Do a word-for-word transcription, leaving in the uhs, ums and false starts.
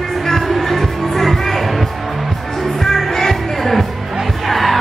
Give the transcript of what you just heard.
Years ago, he looked at me and said, hey, we should start a band together.